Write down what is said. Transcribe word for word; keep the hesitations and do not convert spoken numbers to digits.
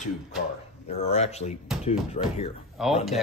Tube car. There are actually tubes right here. Okay.